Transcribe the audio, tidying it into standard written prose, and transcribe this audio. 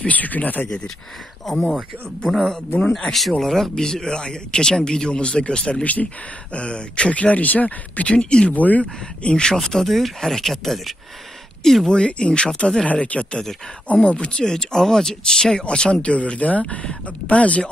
Bir sükunətə gedir. Amma bunun əksi olaraq biz keçən videomuzda göstərmişdik. Köklər isə bütün il boyu inkişafdadır, hərəkətdədir. İl boyu inkişafdadır, hərəkətdədir. Amma bu ağac çiçək açan dövrdə bəzi